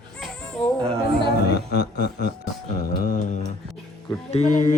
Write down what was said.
കുട്ടി.